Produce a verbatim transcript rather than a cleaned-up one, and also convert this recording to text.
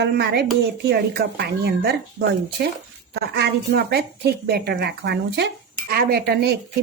મારે બેથી અઢી કપ પાણી અંદર ગયું છે. તો આ રીતનું આપણે થીક બેટર રાખવાનું છે. આ બેટરને એકથી